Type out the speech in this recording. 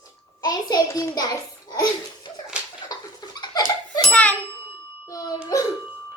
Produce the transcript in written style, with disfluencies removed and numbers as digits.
En sevdiğim ders. Fen. Doğru.